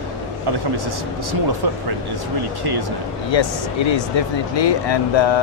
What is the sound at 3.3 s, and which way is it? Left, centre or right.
Speech, left.